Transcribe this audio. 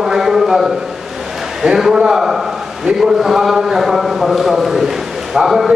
నాయకుడు కాదు, నేను కూడా మీకు కూడా సమాధానం చెప్పాల్సిన పరిస్థితి వస్తుంది. కాబట్టి.